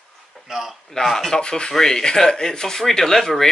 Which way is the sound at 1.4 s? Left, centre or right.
Left.